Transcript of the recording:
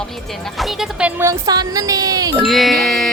Legends นะคะ นี่ก็จะเป็นเมืองซันนั่นเอง เย้